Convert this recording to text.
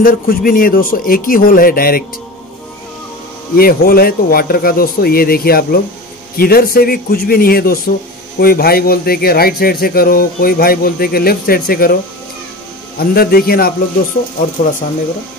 अंदर कुछ भी नहीं है दोस्तों, एक ही होल है डायरेक्ट, ये होल है तो वाटर का दोस्तों। ये देखिए आप लोग, किधर से भी कुछ भी नहीं है दोस्तों। कोई भाई बोलते कि राइट साइड से करो, कोई भाई बोलते कि लेफ्ट साइड से करो। अंदर देखिए ना आप लोग दोस्तों, और थोड़ा सामने करो।